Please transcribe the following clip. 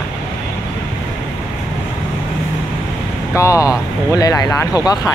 ก็โหหลายๆร้านเขาก็ขาย